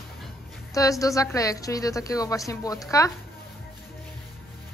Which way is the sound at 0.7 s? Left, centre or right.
Centre.